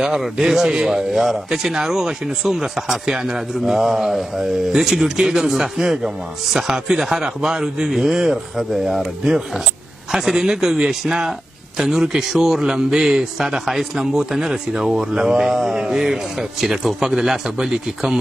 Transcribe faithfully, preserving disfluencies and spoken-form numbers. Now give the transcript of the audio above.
یاره ډېر ته چې ناروغه شې نو څومره صحافیان را درومي. زه چې لوټ کېږم صحافي د هر اخبار ودوي. ډېر ښه دی یاره، ډېر ښه. هسې دې نه کوي اشنا تنور کې شور لمبې، ستا د ښایست لمبو ته نه رسي د اور لمبې، چې د ټوپک د لاسه بلې کې کم.